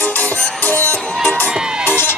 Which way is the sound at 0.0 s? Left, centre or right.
Left.